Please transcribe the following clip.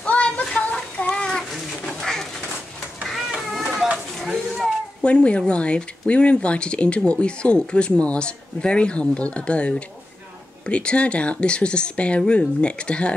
When we arrived, we were invited into what we thought was Ma's very humble abode. But it turned out this was a spare room next to her.